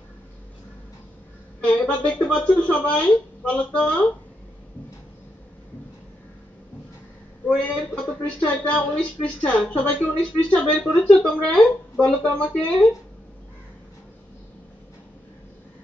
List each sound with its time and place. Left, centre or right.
1.6 s speech: centre
7.4 s speech: centre